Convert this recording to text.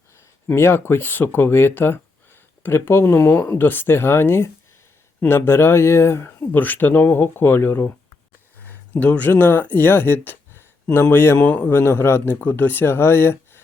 М'якоть соковита, при повному достиганні набирає бурштинового кольору. Довжина ягід на моєму винограднику досягає